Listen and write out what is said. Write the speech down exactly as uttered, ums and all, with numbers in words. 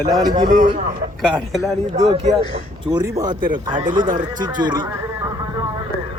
കടലാണെങ്കിൽ കടലാണെങ്കിൽ ഇത് നോക്കിയാ ചൊറി മാത്രം, കടല് നിറച്ച് ചൊറി.